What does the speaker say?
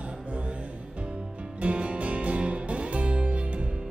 Brain.